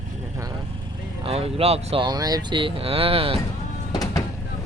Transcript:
นะฮะ เอาอีกรอบสองนะ FC.